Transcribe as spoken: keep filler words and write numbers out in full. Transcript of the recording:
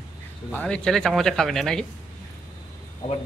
বাঙালির ছেলে চামচে খাবে না নাকি? আবার।